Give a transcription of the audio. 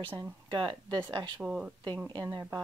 Person got this actual thing in their body.